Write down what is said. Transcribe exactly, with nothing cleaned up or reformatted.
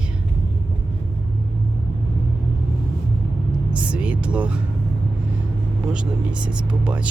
Світло, можна місяць побачити.